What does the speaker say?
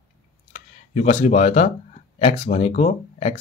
यो कसरी भयो त? एक्स भनेको।